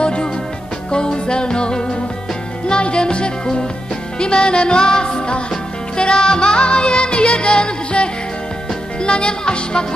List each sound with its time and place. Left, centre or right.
0.0 s music: left
9.0 s speech: left